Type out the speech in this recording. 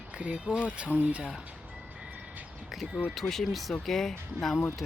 그리고 정자, 그리고 도심 속의 나무들.